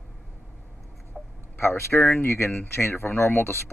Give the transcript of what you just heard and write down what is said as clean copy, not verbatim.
Power steering, you can change it from normal to sport.